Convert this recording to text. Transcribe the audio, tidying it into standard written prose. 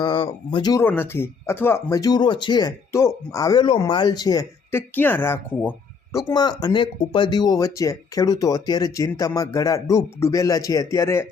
મજૂરો નથી અથવા મજૂરો છે તો આવેલો માલ છે તે ક્યાં રાખવો? ટૂંકમાં અનેક ઉપાધિઓ વચ્ચે ખેડૂતો અત્યારે ચિંતામાં ગળા ડૂબેલા છે. ત્યારે.